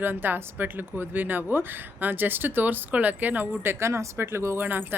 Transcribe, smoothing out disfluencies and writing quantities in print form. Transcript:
ಇರುವಂಥ ಹಾಸ್ಪಿಟ್ಲಿಗೆ ಹೋದ್ವಿ ನಾವು. ಜಸ್ಟ್ ತೋರಿಸ್ಕೊಳ್ಳೋಕ್ಕೆ ನಾವು ಡೆಕ್ಕನ್ ಹಾಸ್ಪಿಟ್ಲಿಗೆ ಹೋಗೋಣ ಅಂತ.